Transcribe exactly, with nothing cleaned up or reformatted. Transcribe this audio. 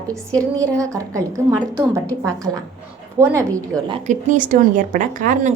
சிறுநீரக கற்களுக்கு மருத்துவம் பற்றி பார்க்கலாம். போன வீடியோவில் கிட்னி ஸ்டோன் ஏற்பட காரணங்கள்.